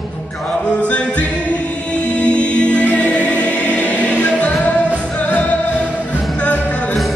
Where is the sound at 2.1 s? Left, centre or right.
Centre.